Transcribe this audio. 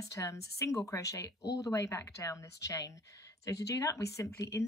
Turns single crochet all the way back down this chain. So to do that, we simply